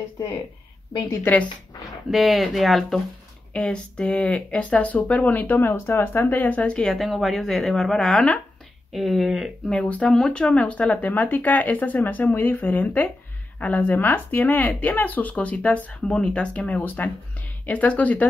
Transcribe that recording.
23 de alto. Está súper bonito, me gusta bastante. Ya sabes que ya tengo varios de Bárbara Ana. Me gusta mucho, me gusta la temática. Esta se me hace muy diferente a las demás. Tiene sus cositas bonitas que me gustan. Estas cositas.